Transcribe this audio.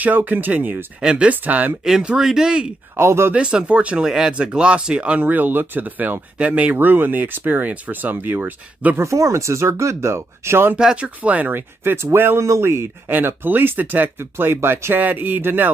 Show continues, and this time in 3D! Although this unfortunately adds a glossy, unreal look to the film that may ruin the experience for some viewers. The performances are good though. Sean Patrick Flanery fits well in the lead, and a police detective played by Chad E. Dinello